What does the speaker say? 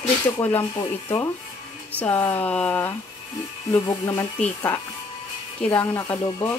Prito ko lang po ito sa lubog na mantika. Kailangan nakalubog.